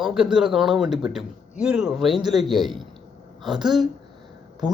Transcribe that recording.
നമുക്ക് എന്തിനാ കാണാൻ വേണ്ടി പറ്റും, ഈ ഒരു റേഞ്ചിലേക്കായി. അത്.